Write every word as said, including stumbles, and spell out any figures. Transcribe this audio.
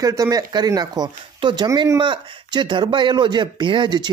તમે કરી નાખો તો જમીનમાં જે ધરબાયેલો જે ભેજ છે.